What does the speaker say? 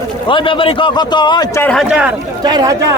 ওই ব্যাপারী কত? ওই 4000, 4000।